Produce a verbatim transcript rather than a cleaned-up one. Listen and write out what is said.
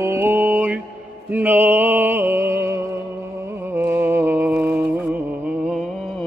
нас.